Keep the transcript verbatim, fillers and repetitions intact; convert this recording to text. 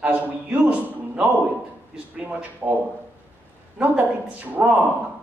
As we used to know it is pretty much over. Not that it's wrong.